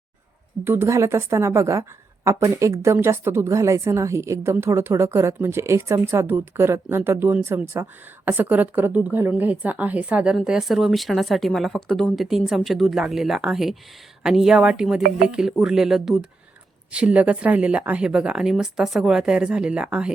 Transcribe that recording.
दूध घालत असताना बघा, आपण एकदम जास्त दूध घालायचं नाही, एकदम थोडं थोडं करत, म्हणजे 1 चमचा दूध करत नंतर 2 चमचा असं करत करत दूध घालून घ्यायचं आहे. साधारणतः या सर्व मिश्रणासाठी मला फक्त 2 ते 3 चमचे दूध लागलेलं आहे आणि या वाटीमधील देखील उरलेलं दूध शिल्लकच राहिलेलं आहे बघा, आणि मस्त असा गोळा तयार झालेला आहे.